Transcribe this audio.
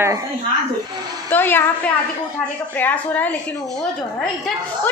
तो यहाँ पे आदि को उठाने का प्रयास हो रहा है, लेकिन वो जो है इधर।